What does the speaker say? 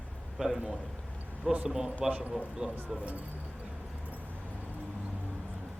Перемоги. Просимо вашого благословення.